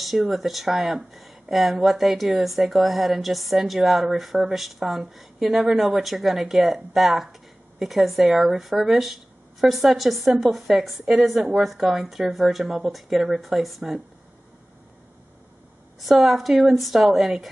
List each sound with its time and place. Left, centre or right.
0.0 s speech: centre
16.0 s speech: centre